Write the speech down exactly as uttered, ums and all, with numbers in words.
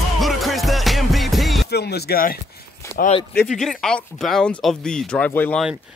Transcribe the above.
Ludacris the M V P. Film this guy. All right, if you get it out bounds of the driveway line,